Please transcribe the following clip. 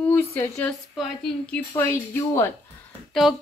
Сейчас спатеньки пойдет. Так.